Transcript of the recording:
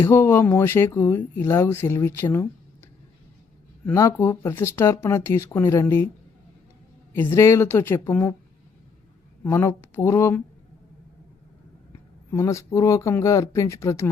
యెహోవా మోషేకు ఇలాగు సెలవిచ్చెను, నాకు ప్రతిష్టార్పణ తీసుకుని రండి. ఇజ్రాయేలుతో చెప్పుము, మనస్పూర్వకంగా అర్పించు ప్రతి.